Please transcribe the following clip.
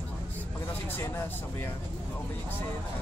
Pagkatapos yung eksena, sabi niya, okay yung eksena.